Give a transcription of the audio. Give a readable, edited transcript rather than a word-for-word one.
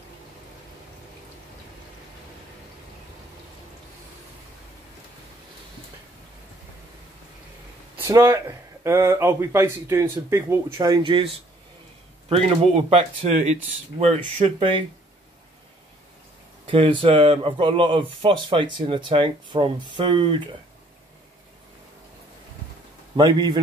Tonight, I'll be basically doing some big water changes, bringing the water back to where it should be, because I've got a lot of phosphates in the tank from food, maybe even